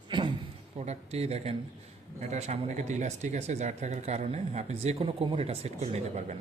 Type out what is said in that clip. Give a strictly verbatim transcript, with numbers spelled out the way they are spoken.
প্রোডাক্টটি দেখেন, এটা সামনে কিন্তু ইলাস্টিক আছে, যার থাকার কারণে আপনি যে কোনো কোমর এটা সেট করে নিতে পারবেন।